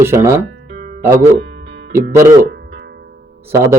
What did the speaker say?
ಭೂಷಣ ಹಾಗೂ ಇಬ್ಬರು ಸಾಧಕ.